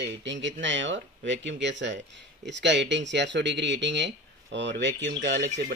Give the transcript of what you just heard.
Heating कितना है और वैक्यूम कैसा है। इसका heating 400 degree heating है और वैक्यूम का अलग से।